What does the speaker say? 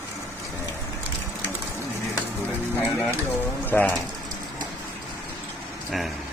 ใช่